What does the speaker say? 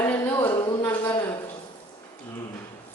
ஒரு 3 நாள் தானே இருக்கும். ம்.